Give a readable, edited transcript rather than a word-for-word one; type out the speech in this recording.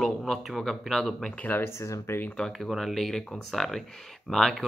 Un ottimo campionato, benché l'avesse sempre vinto anche con Allegri e con Sarri, ma anche